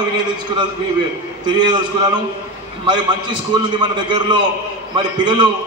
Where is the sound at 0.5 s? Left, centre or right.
Centre.